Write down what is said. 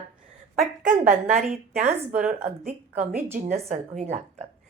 पटकन बनणारी, त्याचबरोबर अगदी कमी जिन्नस लागतात.